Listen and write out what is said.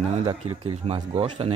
Aquilo que eles mais gostam, né?